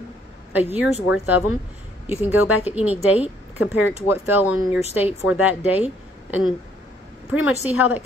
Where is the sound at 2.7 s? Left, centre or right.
Centre.